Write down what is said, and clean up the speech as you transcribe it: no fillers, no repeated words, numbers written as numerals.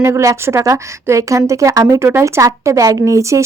এগুলো 100 টাকা। তো এখান থেকে আমি টোটাল 4টে ব্যাগ নিয়েছি।